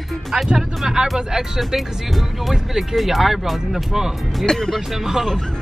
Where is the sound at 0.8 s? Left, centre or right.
Centre.